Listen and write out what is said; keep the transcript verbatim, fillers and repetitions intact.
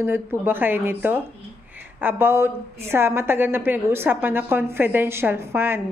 Nanonood po ba kayo nito? About sa matagal na pinag-uusapan na confidential fund.